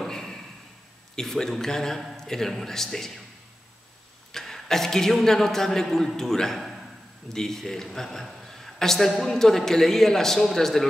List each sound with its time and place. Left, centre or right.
0.0 s a sound: centre
1.1 s a man's voice: centre
4.3 s a man's voice: centre